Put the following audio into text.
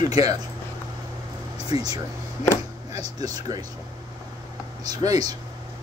Cat feature. That's disgraceful. Disgrace.